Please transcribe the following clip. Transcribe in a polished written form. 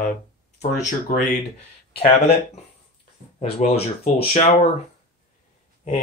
Furniture grade cabinet, as well as your full shower.